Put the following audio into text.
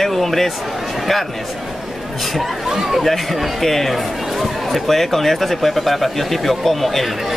Legumbres, carnes. Ya que con esto se puede preparar platillos típicos como el